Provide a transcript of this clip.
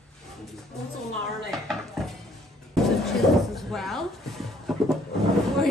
我坐哪儿嘞？ Some chisels as well.